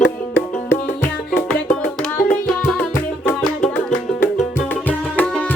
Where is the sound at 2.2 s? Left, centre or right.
Centre.